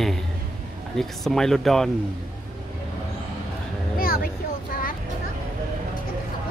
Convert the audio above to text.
อันนี้สไมโลดอน ไม่เอาไปโชว์สลัด